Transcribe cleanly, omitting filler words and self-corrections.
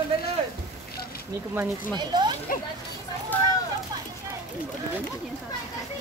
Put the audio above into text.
Ni kemas, ni kemas.